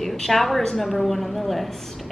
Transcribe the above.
Shower is number one on the list.